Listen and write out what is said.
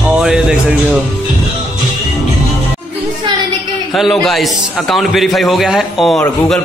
और ये देख सकते हो। Hello guys, account verify हो गया है और गूगल।